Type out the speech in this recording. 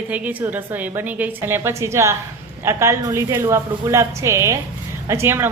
થઈ ગઈ છું, રસોઈ બની ગઈ છે. અને પછી જો આ કાલનું લીધેલું આપણું ગુલાબ છે, એ હજી હમણાં.